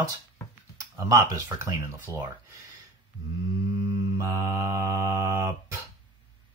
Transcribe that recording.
Else? A mop is for cleaning the floor. Mop.